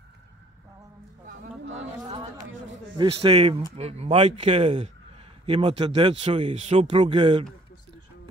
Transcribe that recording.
Vi ste i majke, imate decu i supruge.